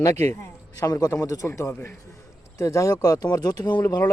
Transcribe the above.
নাকি? হ্যাঁ। স্বামীর কথা মতো চলতে হবে। তো যাই হোক, তোমার যৌথ ফ্যামিলি ভালো।